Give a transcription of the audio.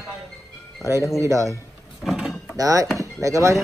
Ở đây nó không ghi đời. Đấy, đây các bác nhé.